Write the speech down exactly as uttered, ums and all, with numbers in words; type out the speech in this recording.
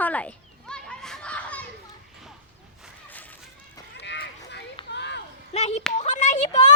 ท่าไหร่ นายฮิปโปครับนายฮิปโป